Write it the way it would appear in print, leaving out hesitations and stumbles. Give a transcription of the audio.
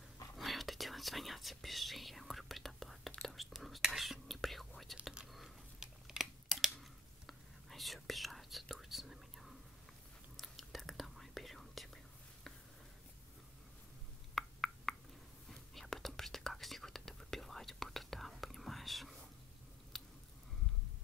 Ой, вот эти вот звонят, запиши. Я им говорю предоплату, потому что, ну, знаешь, не приходят. А еще обижаются, дуются на меня. Так, давай берем тебе. Я потом просто как с них вот это выбивать буду, да, понимаешь?